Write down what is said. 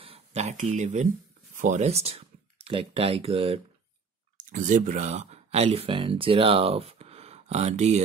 that live in forest, like tiger, zebra, elephant, giraffe, deer.